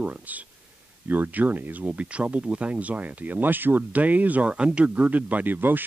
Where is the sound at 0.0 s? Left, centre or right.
Right.